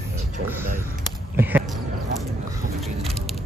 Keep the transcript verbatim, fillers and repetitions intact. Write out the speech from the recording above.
Chỗ ở đây.